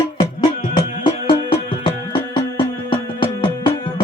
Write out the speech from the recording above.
(no speech)